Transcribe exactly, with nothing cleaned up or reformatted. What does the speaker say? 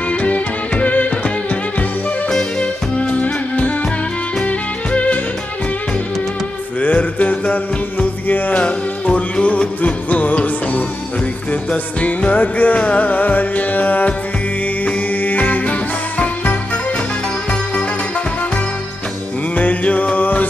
Φέρτε τα λουλούδια όλου του κόσμου, ρίχτε τα στην αγκαλιά της. Με λιώσει.